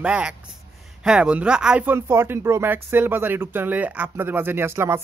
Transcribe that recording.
Max. হ্যাঁ বন্ধুরা, iPhone 14 pro max sell বাজার ইউটিউব চ্যানেলে আপনাদের মাঝে নিয়ে আসলাম।